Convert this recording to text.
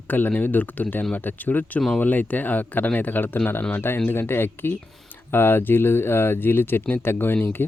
కళ్ళు అనేవి దొరుకుతుంటాయి అనమాట. చూడొచ్చు, మా వాళ్ళు అయితే ఆ కర్రను అయితే కడుతున్నారు అనమాట. ఎందుకంటే ఎక్కి జీలు చెట్టుని తగ్గవేయడానికి.